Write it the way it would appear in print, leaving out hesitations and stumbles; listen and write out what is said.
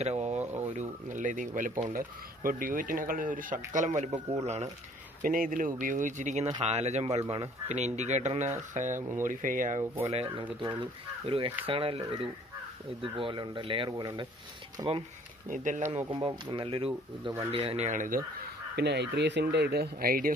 ഒരു നല്ല രീതിയിൽ വലിപ്പമുണ്ട്. അപ്പോൾ ഡ്യൂറ്റിനേക്കാൾ ഒരു ശകലം വലിപ്പം കൂടുതലാണ്. പിന്നെ ഇതിൽ ഉപയോഗിച്ചിരിക്കുന്ന ഹാലജൻ ബൾബാണ്. പിന്നെ ഇൻഡിക്കേറ്ററിനെ മോഡിഫൈ ആയ പോലെ നമുക്ക് തോന്നും, ഒരു എക്സ്റ്റേണൽ ഒരു ഇതുപോലെ ഉണ്ട്, ലെയർ പോലെ ഉണ്ട്. അപ്പം ഇതെല്ലാം നോക്കുമ്പോൾ നല്ലൊരു ഇത് വണ്ടി തന്നെയാണിത്. പിന്നെ i3Sന്റെ ഇത് ഐഡിയൽ.